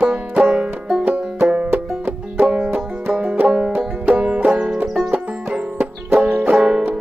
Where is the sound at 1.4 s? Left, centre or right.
Centre.